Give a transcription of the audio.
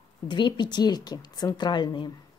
Две петельки центральные.